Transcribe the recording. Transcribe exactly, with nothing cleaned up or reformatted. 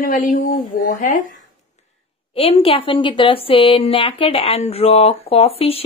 वाली हूँ वो है एम कैफीन की तरफ से naked and raw coffee.